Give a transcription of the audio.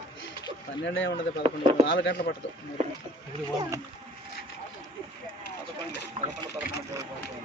12 ఉండదు, 11, 4 గంటలు పట్టదు, 3 గంటలు. 11, 11, 11.